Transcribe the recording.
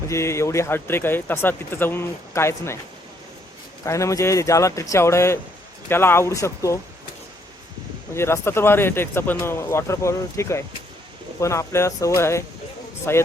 म्हणजे एवढी hard trek आहे, तसा तिथं जाऊन कायच नाही, काय नाही. म्हणजे ज्याला ट्रेकची आवड आहे त्याला आवडू शकतो. म्हणजे रस्ता तर भारी आहे ट्रेकचा, पण वॉटरफॉल ठीक आहे, पण आपल्याला सवय आहे.